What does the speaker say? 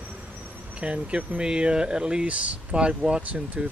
Can give me at least 5 watts into